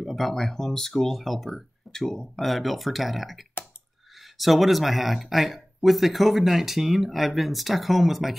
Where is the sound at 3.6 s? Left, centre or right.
Left.